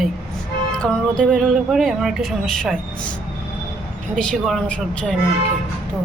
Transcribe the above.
কারণ রোদে বেরোলে পরে আমার একটু সমস্যা হয়, বেশি গরম সহ্য হয় না আর কি। তো।